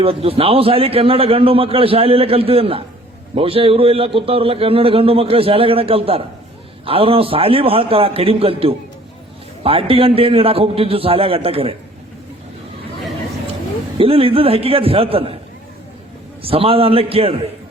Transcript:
ಇವತ್ತು ನಾವು ಶಾಲಿ ಕನ್ನಡ ಗಂಡು ಮಕ್ಕಳ ಶಾಲೆಯಲ್ಲೇ ಕಲ್ತಿದ್ದನ್ನ. ಬಹುಶಃ ಇವರು ಇಲ್ಲ ಕೂತವ್ರೆಲ್ಲ ಕನ್ನಡ ಗಂಡು ಮಕ್ಕಳ ಶಾಲೆಗಣ ಕಲ್ತಾರ. ಆದ್ರೆ ನಾವು ಶಾಲಿ ಬಹಳ ಕಡಿಮೆ ಕಲ್ತೀವಿ. ಪಾರ್ಟಿ ಗಂಟೆ ಏನು ಇಡಾಕ್ ಹೋಗ್ತಿದ್ವಿ ಶಾಲ್ಯಾಗ ಅಟ್ಟಕರೆ. ಇಲ್ಲ ಇಲ್ಲ, ಇದ್ದದ ಹಕ್ಕಿಗತ್ ಹೇಳ್ತಾನೆ, ಸಮಾಧಾನಲೆ ಕೇಳ್ರಿ.